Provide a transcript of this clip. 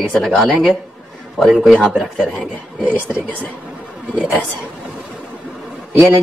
से लगा लेंगे और इनको यहाँ पे रखते रहेंगे, ये इस तरीके से, ये ऐसे। ये।